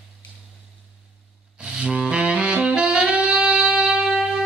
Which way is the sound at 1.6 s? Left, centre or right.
Centre.